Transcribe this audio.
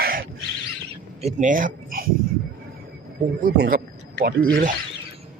ติดแหนครับ โอ้ยผลครับปอดอื้อเลย